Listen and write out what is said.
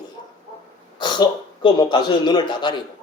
거예요. 그 뭐 간수들 눈을 다 가리고.